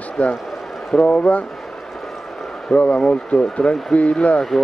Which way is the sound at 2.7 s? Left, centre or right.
Left.